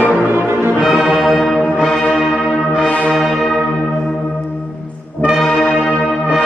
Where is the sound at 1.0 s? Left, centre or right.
Centre.